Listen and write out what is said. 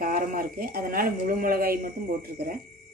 காரமாக இருக்குது, அதனால் முழு மிளகாய் மட்டும் போட்டிருக்கிறேன்.